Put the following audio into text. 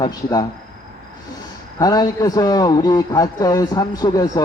합시다. 하나님께서 우리 각자의 삶 속에서.